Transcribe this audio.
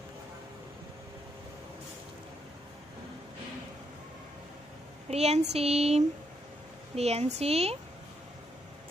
Riyanshi, Riyanshi.